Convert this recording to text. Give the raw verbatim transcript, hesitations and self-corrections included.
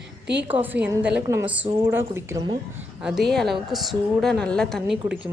Tea coffee எந்த அளவுக்கு நம்ம சூடாக குடிக்கிறோமோ அதே அளவுக்கு சூடாக நல்லா தண்ணி குடிக்கும்.